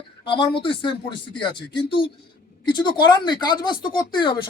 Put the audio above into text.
আমার মতোই সেম পরিস্থিতি আছে, কিন্তু কিছু তো করার নেই, কাজ বাজ তো করতেই হবে।